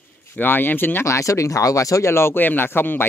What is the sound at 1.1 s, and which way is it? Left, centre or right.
Speech, left.